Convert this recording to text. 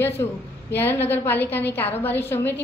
છું. વ્યારા નગરપાલિકાની કારોબારી સમિતિ.